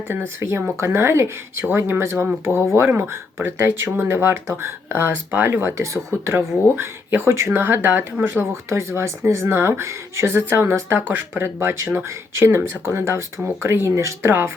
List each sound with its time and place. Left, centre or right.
0.1 s speech: right
11.9 s speech: right